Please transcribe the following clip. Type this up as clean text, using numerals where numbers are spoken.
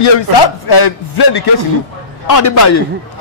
Yɛ saa free education yi a ɔde ba yɛ.